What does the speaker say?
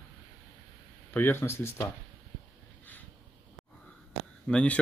Поверхность листа. Нанесем.